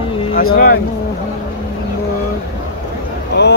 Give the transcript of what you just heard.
Ashrang.